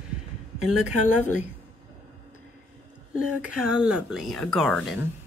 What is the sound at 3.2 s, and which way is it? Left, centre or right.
Speech, centre.